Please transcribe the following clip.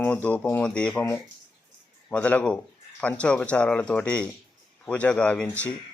ధూపము, దీపము మొదలగు పంచోపచారాలతోటి పూజ గావించి.